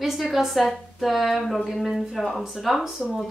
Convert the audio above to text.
Hvis du ikke har sett vloggen min fra Amsterdam, så må